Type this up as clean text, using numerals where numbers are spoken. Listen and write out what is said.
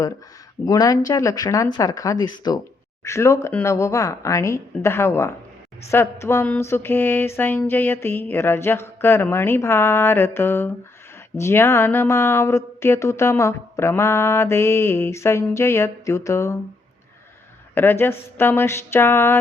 गुणांच्या लक्षणांसारखा दिसतो. श्लोक 9वा आणि 10वा. सत्वं सुखे संजयति रजः कर्मणि भारत, ज्ञानमावृत्य तु तमः प्रमादे संजयत्युत. रजस्तमश्चा.